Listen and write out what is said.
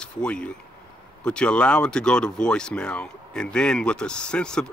For you, but you allow it to go to voicemail, and then with a sense of